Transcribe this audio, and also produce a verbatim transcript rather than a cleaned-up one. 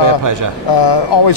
A pleasure. Uh, always.